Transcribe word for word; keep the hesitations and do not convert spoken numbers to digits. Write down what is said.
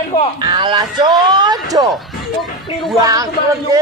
Kok. Alah, Jojo. Bangkrut.